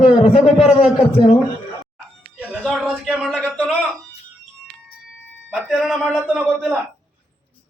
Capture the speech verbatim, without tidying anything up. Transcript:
ರಸಗೊಬ್ಬರದ ಖರ್ಚೇನು? ರೆಸಾರ್ಟ್ ರಾಜಕೀಯ ಮಾಡ್ಲಕತ್ತನೋ ಮತ್ತೇನ ಮಾಡ್ಲತ್ತನೋ ಗೊತ್ತಿಲ್ಲ.